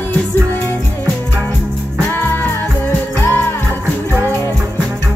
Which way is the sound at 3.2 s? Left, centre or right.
Left.